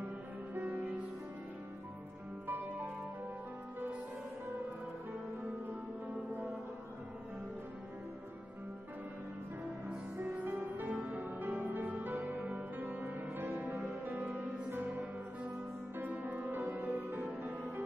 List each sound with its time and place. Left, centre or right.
2.4 s music: right
5.7 s music: right
10.1 s music: right